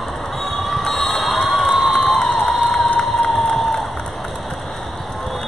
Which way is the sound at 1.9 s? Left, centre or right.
Centre.